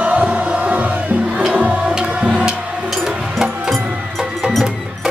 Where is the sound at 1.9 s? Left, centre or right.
Right.